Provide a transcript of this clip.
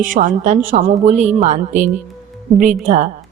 সন্তান সম বলেই মানতেন বৃদ্ধা।